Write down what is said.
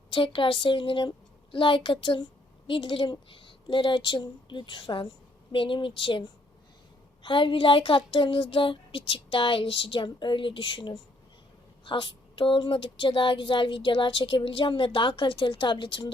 Tekrar sevinirim. Like atın, bildirimleri açın lütfen. Benim için. Her bir like attığınızda bir tık daha iyileşeceğim. Öyle düşünün. Hasta olmadıkça daha güzel videolar çekebileceğim ve daha kaliteli tabletimde.